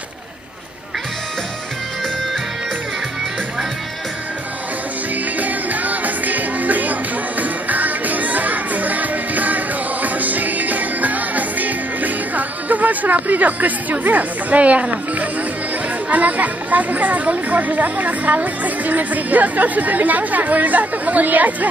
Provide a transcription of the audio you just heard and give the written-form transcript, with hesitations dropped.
Как ты думаешь, она придет в костюме? Наверное. Она так как она далеко живет, она сразу в костюме придет. Я тоже далеко живу, и надо было ехать.